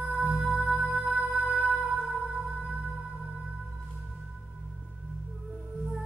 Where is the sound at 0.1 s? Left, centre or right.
Right.